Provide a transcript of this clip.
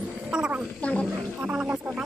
Kano daw kuha niya? 300. Kaya pala nag-loan si Kupal.